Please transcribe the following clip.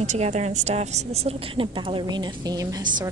Together and stuff. So this little kind of ballerina theme has sort